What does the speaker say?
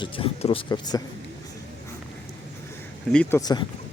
Життя Трускавця. Літо це.